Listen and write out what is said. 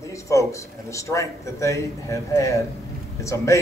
These folks and the strength that they have had, it's amazing.